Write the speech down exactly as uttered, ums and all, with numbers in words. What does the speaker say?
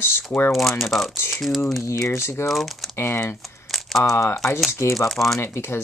Square one about two years ago, and uh, I just gave up on it because